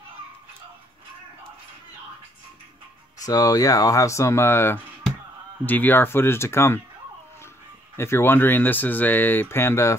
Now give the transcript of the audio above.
So yeah, I'll have some DVR footage to come. If you're wondering, this is a Panda